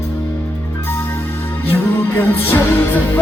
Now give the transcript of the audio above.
อยู่กับฉันจะ